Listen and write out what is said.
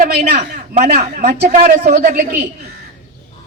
మన మత్స్యకార సోదరులకి.